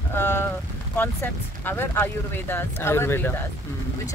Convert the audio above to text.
concepts, our Ayurvedas, our Ayurveda. Vedas, which